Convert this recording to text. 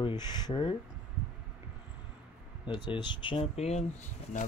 Shirt that says champions. Now.